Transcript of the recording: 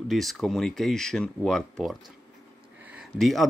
This communication UART port. The